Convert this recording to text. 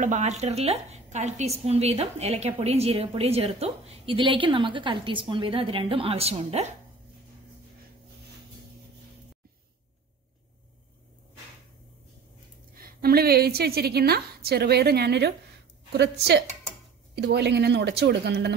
ബാറ്ററിൽ 1/4 teaspoon വീതം ഏലക്കപ്പൊടിയും ജീരകപ്പൊടിയും ചേർത്തു. ഇതിലേക്ക് നമുക്ക് 1/4 ടീസ്പൂൺ വീതം അത് രണ്ടും ആവശ്യമുണ്ട്. നമ്മൾ വേവിച്ച് വെച്ചിരിക്കുന്ന ചെറുപയർ ഞാനൊരു കുറച്ച് ഇതുപോലെ ഇങ്ങനെ നുടച്ചു കൊടുക്കുന്നുണ്ട്.